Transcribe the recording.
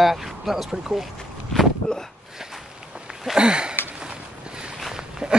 That was pretty cool. Ugh.